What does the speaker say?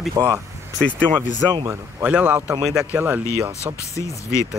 Ó, pra vocês terem uma visão, mano, olha lá o tamanho daquela ali, ó. Só pra vocês verem, tá